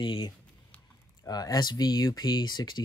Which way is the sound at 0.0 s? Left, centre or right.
Left.